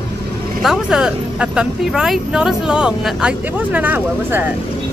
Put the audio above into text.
That was a bumpy ride, not as long. It wasn't an hour, was it?